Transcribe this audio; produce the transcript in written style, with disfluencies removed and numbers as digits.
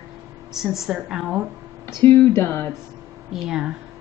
since they're out. Two dots. Yeah.